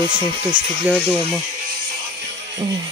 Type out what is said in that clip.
В общем, то, что для дома.